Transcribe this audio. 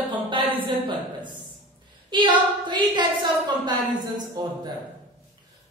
Comparison purpose. Here three types of comparisons are there.